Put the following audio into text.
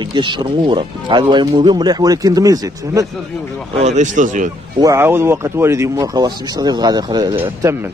Yegga ccɣel n wura. Ɛad wa yemmu mliḥ, walakin d miẓiṭ. Tfehmed? Wa d istazyud. Wa ɛawed wa qa twalid yemmu qa wa s ɣadi ttamen.